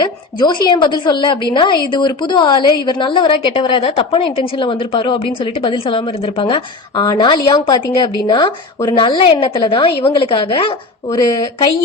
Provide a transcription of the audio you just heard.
ஜோஷி ஏன் பதில் சொல்ல அப்படின்னா, இது ஒரு புது ஆளு, இவர் நல்லவரா கெட்டவரா ஏதாவது தப்பான இன்டென்ஷன்ல வந்திருப்பாரோ அப்படின்னு சொல்லிட்டு பதில் சொல்லாம இருந்திருப்பாங்க. ஆனா லியாங் பாத்தீங்க அப்படின்னா ஒரு நல்ல எண்ணத்துலதான் இவங்களுக்காக ஒரு கை